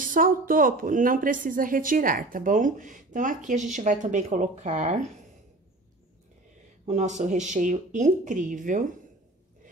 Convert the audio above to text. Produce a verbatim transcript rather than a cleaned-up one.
Só o topo não precisa retirar, tá bom? Então, aqui a gente vai também colocar o nosso recheio incrível.